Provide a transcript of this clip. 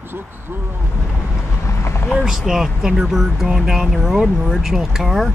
There's the Thunderbird going down the road, an original car.